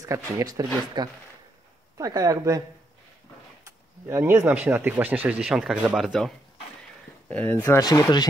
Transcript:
czy nie 40. Taka jakby. Ja nie znam się na tych właśnie 60 za bardzo. To znaczy nie to, że się